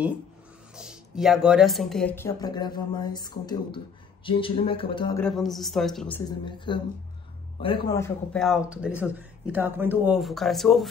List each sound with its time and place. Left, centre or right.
0.7 s speech: centre
5.2 s speech: centre
6.4 s speech: centre